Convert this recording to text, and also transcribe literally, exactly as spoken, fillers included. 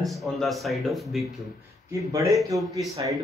On the side of big cube, कि बड़े cube की साइड।